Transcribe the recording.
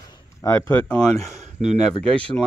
I put on new navigation